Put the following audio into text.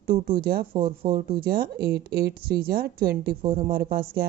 2 2 जा 4, 4 2 जा 8, 8 3 जा 24। हमारे पास क्या